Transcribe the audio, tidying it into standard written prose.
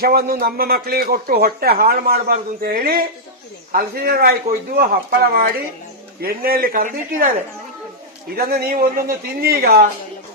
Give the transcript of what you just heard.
ವಿಷವನ್ನು ನಮ್ಮ ಮಕ್ಕಳಿಗೆ ಕೊಟ್ಟು ಹೊಟ್ಟೆ ಹಾಳು ಮಾಡಬಾರದು ಅಂತ ಹೇಳಿ ಹಲಸಿನಕಾಯಿ ಕೊಯ್ದು ಹಪ್ಪಳ ಮಾಡಿ ಎಣ್ಣೆಯಲ್ಲಿ ಕರೆದಿಟ್ಟಿದ್ದಾರೆ. ಇದನ್ನು ನೀವು ಒಂದೊಂದು ತಿನ್ನೀಗ.